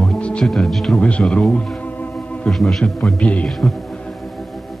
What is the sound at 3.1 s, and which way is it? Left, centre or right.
Speech, left.